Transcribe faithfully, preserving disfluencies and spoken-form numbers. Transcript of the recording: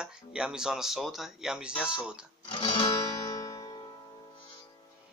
E a mizona solta e a mizinha solta.